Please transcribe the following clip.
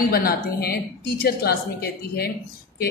बनाते हैं। Teacher class में कहती है कि।